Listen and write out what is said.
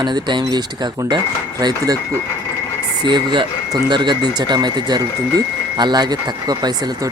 అనేది time waste కాకుండా రైతులకు సేఫ్గా తొందరగా దించటం అయితే జరుగుతుంది. అలాగే తక్కువ పైసలతో.